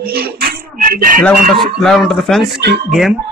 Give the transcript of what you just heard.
ఇలా ఉంటుంది friends game.